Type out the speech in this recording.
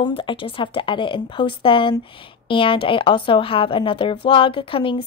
I just have to edit and post them. And I also have another vlog coming.